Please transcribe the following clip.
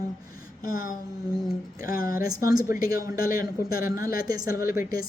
రెస్పాన్సిబిలిటీగా ఉండాలి అనుకుంటారన్నా, లేకపోతే సెలవులు పెట్టేసి.